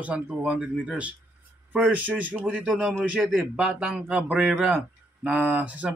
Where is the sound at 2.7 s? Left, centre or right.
Centre.